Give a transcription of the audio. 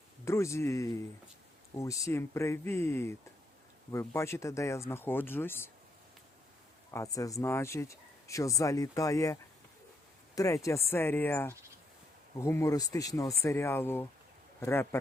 Друзі, усім привіт! Ви бачите, де я знаходжусь? А це значить, що залітає третя серія гумористичного серіалу "Репер".